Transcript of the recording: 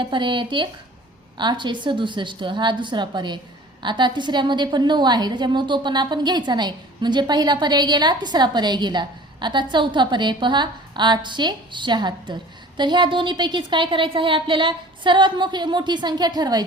पर्याय एक 867, हा दुसरा पर्याय. आता तिसऱ्यामध्ये पण 9 आहे, त्याच्यामुळे तो पण आपण घ्यायचा नाही. म्हणजे पहिला पर्याय गेला, तिसरा पर्याय गेला. आता चौथा पर्याय पहा, 876. तर ह्या दोन्हीपैकीच काय करायचं आहे आपल्याला? सर्वात मोठी मोठी संख्या ठरवायची.